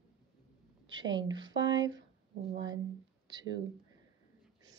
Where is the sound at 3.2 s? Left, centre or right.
Centre.